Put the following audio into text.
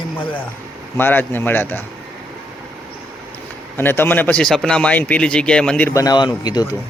મળ્યા. મહારાજને મળ્યા હતા અને તમને પછી સપનામાં આવીને પેલી જગ્યાએ મંદિર બનાવવાનું કીધું હતું.